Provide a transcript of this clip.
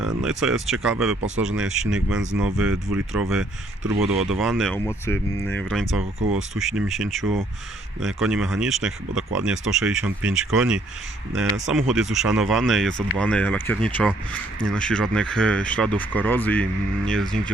No i co jest ciekawe, wyposażony jest silnik benzynowy dwulitrowy turbodoładowany o mocy w granicach około 170 koni mechanicznych, bo dokładnie 165 koni. Samochód jest uszanowany, jest zadbany lakierniczo, nie nosi żadnych śladów korozji, nie jest nigdzie.